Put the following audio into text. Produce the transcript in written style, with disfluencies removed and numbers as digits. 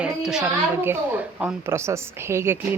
ತುಷಾರನ ಬಗ್ಗೆ, ಅವನ ಪ್ರೊಸೆಸ್ ಹೇಗೆ ಕ್ಲೀನ್.